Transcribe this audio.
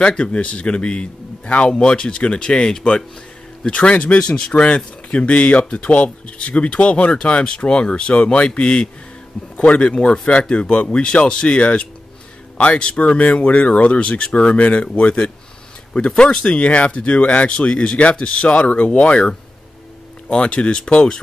Effectiveness is going to be how much it's going to change, but the transmission strength can be up to 12, it could be 1,200 times stronger, so it might be quite a bit more effective, but we shall see as I experiment with it or others experiment with it. But the first thing you have to do actually is you have to solder a wire onto this post.